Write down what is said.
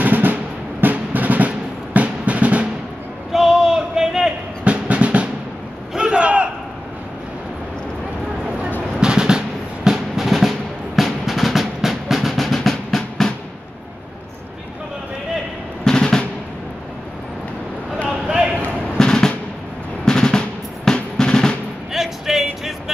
George Bayonet! Huzzah! Cover bayonet! About face! Exchange his